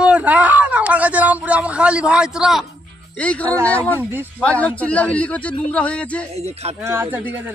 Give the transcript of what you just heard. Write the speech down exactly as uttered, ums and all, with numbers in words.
না, আমার কাছে রামপুরে আমার খালি ভাই তোরা এই কারণে আমার বাড়ির সব চিল্লামিল্লি করছে, নোংরা হয়ে গেছে। এই যে খাচ্ছে। আচ্ছা ঠিক আছে।